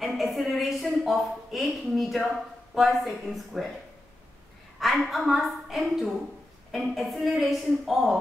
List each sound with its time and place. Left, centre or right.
0.0 s a sound: centre
1.0 s a woman's voice: centre
4.7 s a woman's voice: centre